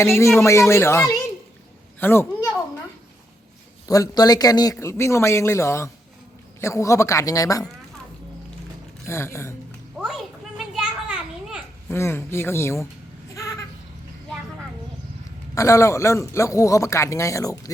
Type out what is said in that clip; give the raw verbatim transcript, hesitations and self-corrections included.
นี้วิ่งลงมาเองเลยเหรอ ฮะลูก มึงอย่าอมนะ ตัวตัวเล็กแค่นี้วิ่งลงมาเองเลยเหรอ แล้วครูเขาประกาศยังไงบ้าง อ่าอ่า อุ้ยมันเป็นยาวขนาดนี้เนี่ย อืมพี่ก็หิว ยาวขนาดนี้ อ่ะแล้วแล้วแล้วแล้วครูเขาประกาศยังไงอะลูก